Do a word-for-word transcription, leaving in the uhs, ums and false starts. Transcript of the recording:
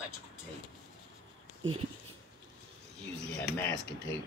Electrical tape. They usually have masking tape.